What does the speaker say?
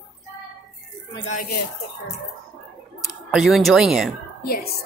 Oh my god, I get a picture. Are you enjoying it? Yes.